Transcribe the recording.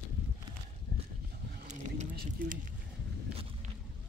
می‌بینیمش.